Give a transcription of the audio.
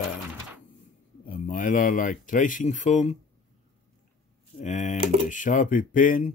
A Mylar-like tracing film and a Sharpie pen.